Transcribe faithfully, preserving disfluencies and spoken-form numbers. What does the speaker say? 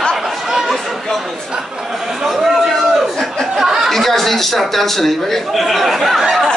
You guys need to start dancing, are you ready?